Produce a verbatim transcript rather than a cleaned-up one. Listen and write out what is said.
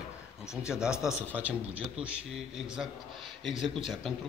În funcție de asta să facem bugetul și exact execuția. Pentru